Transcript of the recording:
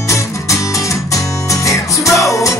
And to roll.